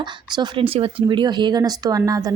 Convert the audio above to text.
So friends, ಇವತ್ತಿನ video ಹೇಗನ್ನಿಸ್ತು ಅನ್ನೋದನ್ನು.